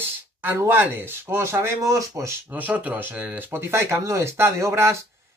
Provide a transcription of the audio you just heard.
Anuales. Como sabemos, pues nosotros, el Spotify Camp Nou está de obras.